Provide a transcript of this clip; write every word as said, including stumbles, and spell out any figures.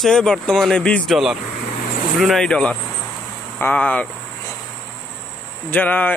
বর্তমানে বিশ dollar, Brunei dollar. আর যারা।